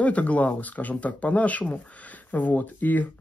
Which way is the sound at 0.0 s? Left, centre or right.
Left.